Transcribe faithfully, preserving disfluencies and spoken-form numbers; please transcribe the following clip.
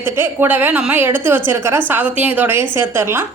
சேர்த்துட்டு கூடவே நம்ம எடுத்து வச்சுருக்கிற சாதத்தையும் இதோடய சேர்த்துடலாம்.